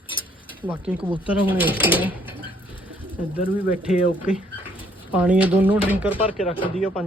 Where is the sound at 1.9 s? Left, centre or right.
Centre.